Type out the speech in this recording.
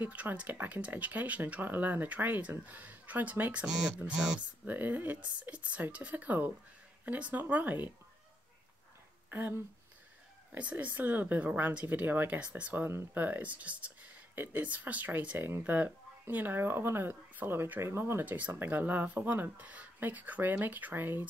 People trying to get back into education and trying to learn a trade and trying to make something of themselves, it's so difficult and it's not right. It's a little bit of a ranty video, I guess, this one, but it's just, it's frustrating that, you know, I want to follow a dream, I want to do something I love, I want to make a career, make a trade.